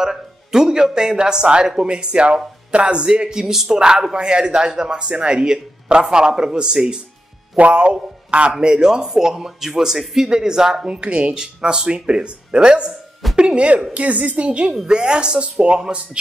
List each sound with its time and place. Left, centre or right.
0.0 s speech: centre; by 8.5 s right
8.5 s speech: right
10.9 s speech: right
11.3 s a woman's voice: right
13.9 s a woman's voice: right
14.9 s speech: right